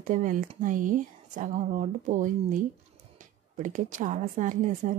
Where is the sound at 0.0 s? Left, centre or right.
Right.